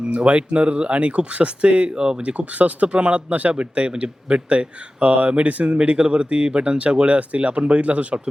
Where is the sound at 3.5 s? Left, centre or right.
Right.